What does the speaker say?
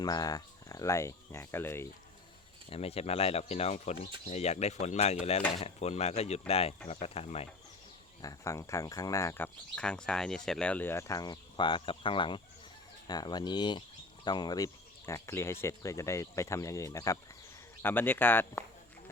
มาไล่นะก็เลย ไม่ใช่มาไล่หรอกพี่น้องฝนอยากได้ฝนมากอยู่แล้วแหละฮะฝนมาก็หยุดได้แล้วก็ทำใหม่ ฝั่งทางข้างหน้ากับข้างซ้ายนี่เสร็จแล้วเหลือทางขวากับข้างหลัง วันนี้ต้องรีบเคลียร์ให้เสร็จเพื่อจะได้ไปทำอย่างอื่นนะครับ บรรยากาศ